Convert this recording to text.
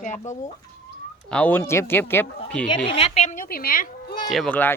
แปดบ่บุ เอาอุ่นเก็บเก็บเก็บพี่ เก็บพี่แม่เต็มอยู่พี่แม่ เก็บบักลา